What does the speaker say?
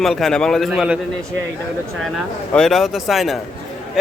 মাল খায় না, বাংলাদেশি মাল। ইন্দোনেশিয়া, এটা হলো চায়না। ও, এটা হচ্ছে চায়না।